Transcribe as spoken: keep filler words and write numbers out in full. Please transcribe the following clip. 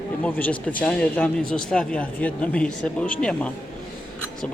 I mówi, że specjalnie dla mnie zostawia w jedno miejsce, bo już nie ma.